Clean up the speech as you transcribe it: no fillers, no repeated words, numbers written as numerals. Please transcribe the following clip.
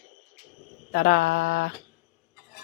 Ta-da!